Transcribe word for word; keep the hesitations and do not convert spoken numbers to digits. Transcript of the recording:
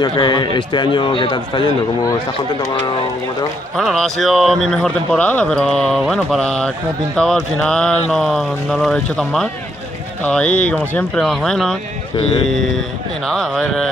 Que este año, ¿qué tal te está yendo? ¿Cómo estás contento con cómo te va? Bueno, no ha sido mi mejor temporada, pero bueno, para cómo pintaba al final no, no lo he hecho tan mal. He estado ahí, como siempre, más o menos. Sí. Y, y nada, a ver.